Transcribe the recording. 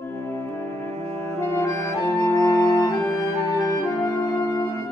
(no speech)